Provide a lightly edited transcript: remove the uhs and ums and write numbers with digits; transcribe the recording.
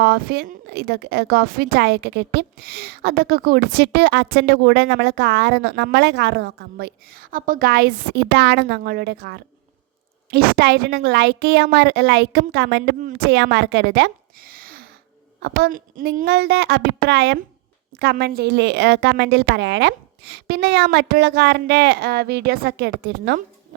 കോഫിയും ചായയൊക്കെ കിട്ടി. അതൊക്കെ കുടിച്ചിട്ട് അച്ഛന്റെ കൂടെ നമ്മളെ കാറ് നോക്കാൻ പോയി. അപ്പോൾ ഗൈസ്, ഇതാണ് ഞങ്ങളുടെ കാർ. ഇഷ്ടമായിട്ടുണ്ടെങ്കിൽ ലൈക്കും കമൻറ്റും ചെയ്യാൻ മറക്കരുത്. അപ്പം നിങ്ങളുടെ അഭിപ്രായം കമൻറ്റിൽ പറയണേ. പിന്നെ ഞാൻ മറ്റുള്ള കാറിന്റെ വീഡിയോസൊക്കെ എടുത്തിരുന്നു.